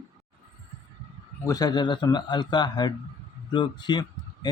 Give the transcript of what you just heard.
उसाच्या रसामध्ये alpha hydroxy.